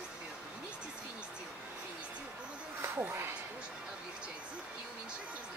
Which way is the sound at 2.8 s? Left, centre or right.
Right.